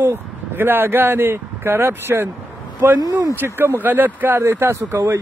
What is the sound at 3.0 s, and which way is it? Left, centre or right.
Speech, right.